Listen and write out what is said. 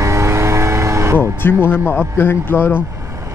So, Timo haben wir abgehängt leider.